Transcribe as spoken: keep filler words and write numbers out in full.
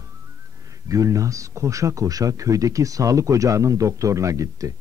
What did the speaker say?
Gülnaz koşa koşa köydeki sağlık ocağının doktoruna gitti.